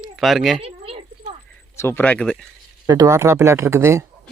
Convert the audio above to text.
பாருங்க, சூப்பராக இருக்குது. 8 வாட்டர் ஆப்பிளாட்டு இருக்குது.